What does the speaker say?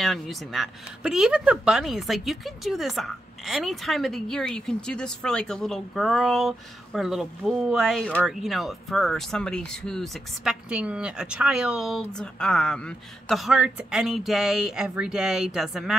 On using that. But even the bunnies, like, you can do this any time of the year. You can do this for like a little girl or a little boy, or, you know, for somebody who's expecting a child. The heart, any day, every day, doesn't matter.